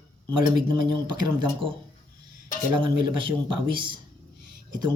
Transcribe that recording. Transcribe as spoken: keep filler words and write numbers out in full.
Malamig naman yung pakiramdam ko. Kailangan may labas yung pawis. Itong